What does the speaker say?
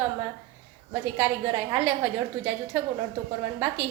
આમાં બધી કારીગરાઈ હાલે, હજ અડધું જાજુ થઈ ગયું ને અડધું કરવાનું બાકી.